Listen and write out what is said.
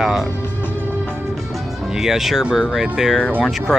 You got sherbet right there, Orange Crush.